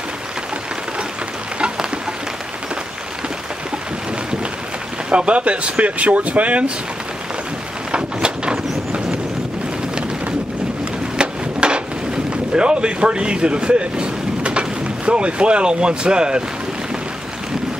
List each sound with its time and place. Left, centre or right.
5.1 s speech: right
7.9 s a sound: right
11.1 s wood: right
12.5 s speech: right